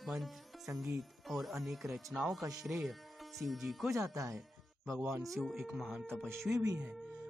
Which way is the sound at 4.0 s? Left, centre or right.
Right.